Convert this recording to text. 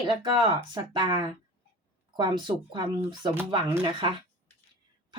แล้วก็ Star ความสุขความสมหวังนะคะ